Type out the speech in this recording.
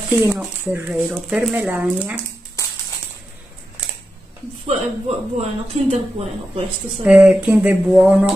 Tino Ferrero per Melania. Buono, Kinder Bueno questo. Kinder Buono.